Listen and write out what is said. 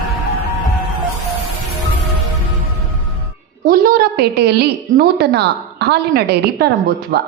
ಉಲ್ಲೂರಪೇಟೆಯಲ್ಲಿ ನೂತನ ಹಾಲಿನ ಡೈರಿ ಪ್ರಾರಂಭೋತ್ಸವ.